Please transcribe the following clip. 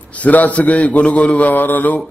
స్థిరాస్తి కొనుగోలు వ్యవహారాలు.